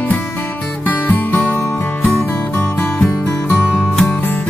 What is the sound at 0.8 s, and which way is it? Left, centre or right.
Music, left.